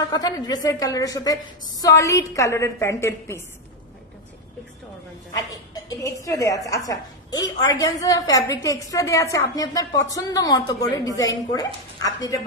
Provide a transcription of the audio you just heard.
কথা না, ড্রেসের কালারের সাথে সলিড কালারের প্যান্টের পিস। আর এটা এক্সট্রা দেওয়া আছে। আচ্ছা, এই অর্গানজা ফ্যাব্রিকটা এক্সট্রা দেওয়া আছে, আপনি আপনার পছন্দ মতো করে ডিজাইন করে আপনি এটা।